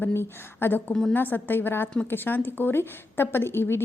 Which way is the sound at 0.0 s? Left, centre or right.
Left.